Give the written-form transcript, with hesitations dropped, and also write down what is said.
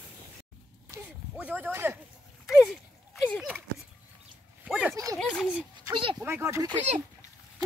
ওই যে, ওই যে, ওই যে, ওই যে, ও মাই গড।